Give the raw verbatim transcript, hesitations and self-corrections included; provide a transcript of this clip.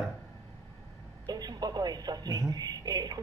Es un poco eso, sí. Uh-huh. Eh,